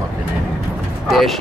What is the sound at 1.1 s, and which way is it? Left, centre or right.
Speech, centre.